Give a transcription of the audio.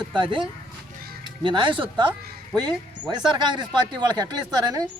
అది మీ నాయన సొత్తా పోయి వైఎస్ఆర్ కాంగ్రెస్ పార్టీ వాళ్ళకి ఎట్లా ఇస్తారని.